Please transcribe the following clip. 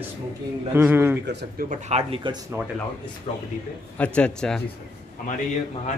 Smoking, lunch कुछ भी कर सकते हो, but hard liquors not allowed इस प्रॉपर्टी पे। अच्छा। जी सर, हमारे ये महान।